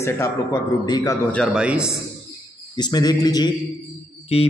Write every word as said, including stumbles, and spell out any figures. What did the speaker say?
Set आप लोग का ग्रुप डी का दो हज़ार बाईस। इसमें देख लीजिए कि।